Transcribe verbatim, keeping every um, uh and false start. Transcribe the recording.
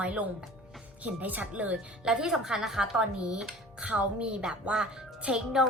อยลงแบบเห็นได้ชัดเลย และที่สำคัญนะคะ ตอนนี้เขามีแบบว่าเทคโน